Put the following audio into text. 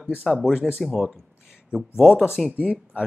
De sabores nesse rótulo. Eu volto a sentir as